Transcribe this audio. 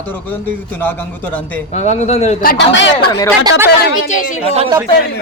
ఒక్కదాని తిరుగుతున్నా గంగుతోడు అంతే. కట్టప్ప పంపించేసిర్రు.